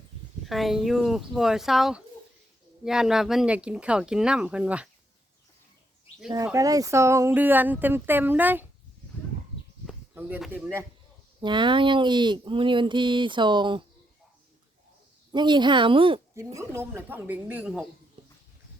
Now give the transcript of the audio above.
ให้อยู่บ่เศร้า ย่านว่าเพิ่นอยากกินข้าวกินน้ำเพิ่นว่า ก็ได้2 เดือนเต็มๆได้ 2 เดือนเต็มเลย ยังอีกมื้อนี้วันที่ 2ยังอีก5 มื้อ กินอยุนมน่ะท้องเบ่งดึงหก